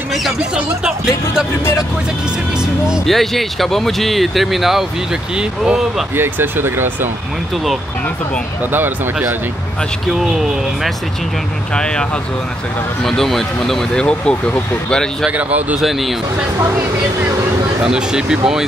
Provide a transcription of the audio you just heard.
Absoluto. Lembro da primeira coisa que você me ensinou. E aí, gente, acabamos de terminar o vídeo aqui. Oba! E aí, o que você achou da gravação? Muito louco, muito bom. Tá da hora essa maquiagem, hein? Acho que o mestre Tim Jong Jun Chai arrasou nessa gravação. Mandou muito, mandou muito. Errou pouco, errou pouco. Agora a gente vai gravar o do Zaninho. Tá no shape bom, hein,